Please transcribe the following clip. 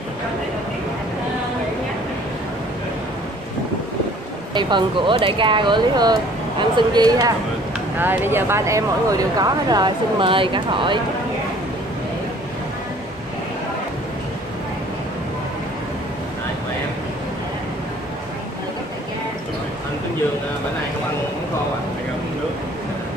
Phần của đại ca của Lý Hương, anh Xuân Di ha. Rồi bây giờ ba anh em mỗi người đều có hết rồi, xin mời cả hội. Rồi, mời em. Anh Tuấn Dương bữa nay không ăn món khô à? Ăn nước.